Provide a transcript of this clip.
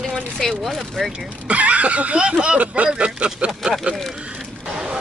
Want to say, what a burger. What a burger.